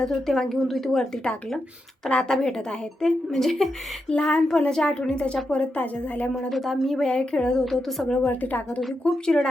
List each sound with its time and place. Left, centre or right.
0.0 s a woman's voice: centre
2.0 s a woman's voice: centre
4.1 s a woman's voice: centre
6.5 s a woman's voice: centre
7.1 s a woman's voice: centre
7.6 s a woman's voice: centre
8.3 s a woman's voice: left
8.8 s a woman's voice: centre